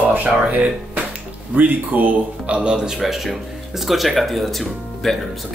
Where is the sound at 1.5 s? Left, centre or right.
Right.